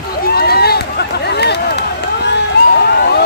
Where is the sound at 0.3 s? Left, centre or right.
Left.